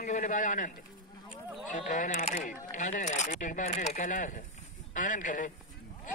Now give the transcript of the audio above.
बल्लेबाज आनंद बॉल यहाँ पे उठा देने एक बार फिर कैलाश आनंद के लिए।